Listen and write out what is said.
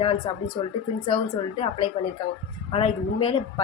அப்படின்னு சொல்லிட்டு ஃபின்சர்வ்னு சொல்லிட்டு அப்ளை பண்ணியிருக்காங்க. ஆனால் இது உண்மையிலே.